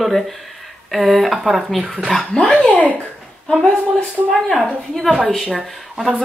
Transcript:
Aparat mnie chwyta. Maniek! Tam bez molestowania, to nie dawaj się. On tak.